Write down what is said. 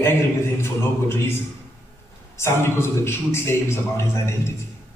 Angry with him for no good reason, some because of the true claims about his identity.